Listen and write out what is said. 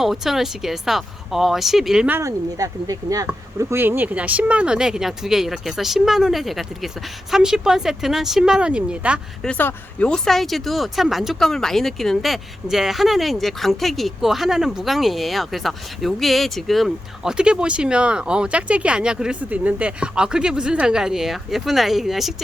5,000원씩 해서 11만 원입니다. 근데 그냥 우리 고객님 그냥 10만 원에 그냥 두 개 이렇게 해서 10만 원에 제가 드리겠습니다. 30번 세트는 10만 원입니다. 그래서 요 사이즈도 참 만족감을 많이 느끼는데 이제 하나는 이제 광택이 있고 하나는 무광이에요. 그래서 요게 지금 어떻게 보시면 짝짝이 아니야 그럴 수도 있는데 그게 무슨 상관이에요. 예쁜 아이 그냥 식재.